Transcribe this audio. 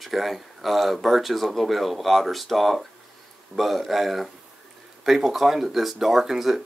Okay, birch is a little bit of a lighter stock, but people claim that this darkens it.